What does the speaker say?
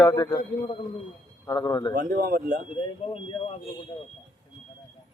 നടക്കണമല്ലേ? വണ്ടി പോകാൻ പറ്റില്ല.